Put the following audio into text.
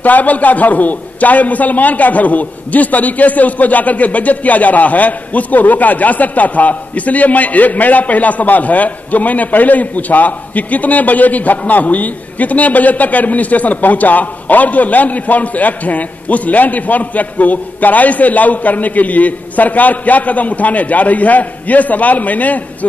Tribal का घर हो, चाहे मुसलमान का घर हो, जिस तरीके से उसको जाकर के बेइज्जत किया जा रहा है उसको रोका जा सकता था। इसलिए मेरा पहला सवाल है जो मैंने पहले ही पूछा कि कितने बजे की घटना हुई, कितने बजे तक एडमिनिस्ट्रेशन पहुंचा, और जो land reforms act है उस land reforms act को कड़ाई से लागू करने के लिए सरकार क्या कदम उठाने जा रही है। ये सवाल मैंने